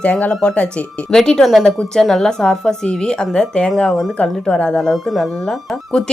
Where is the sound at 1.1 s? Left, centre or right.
Centre.